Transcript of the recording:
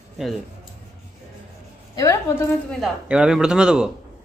ঠিক আছে। এবারে প্রথমে তুমি দাও। এবার আমি প্রথমে দেবো।